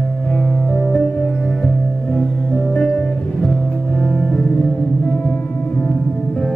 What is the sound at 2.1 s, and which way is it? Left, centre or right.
Music, centre.